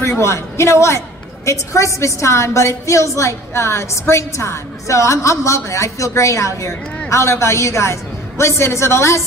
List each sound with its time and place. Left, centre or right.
0.2 s a woman's voice: left